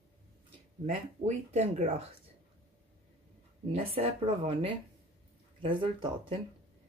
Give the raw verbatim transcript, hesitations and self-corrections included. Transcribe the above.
Me ujë të ngrohtë. Nëse e provoni rezultatin.